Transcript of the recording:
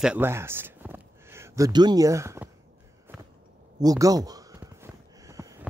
At last, the dunya will go.